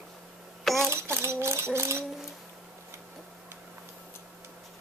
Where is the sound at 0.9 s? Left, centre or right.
Right.